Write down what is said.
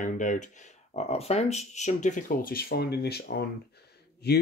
Out. I found some difficulties finding this on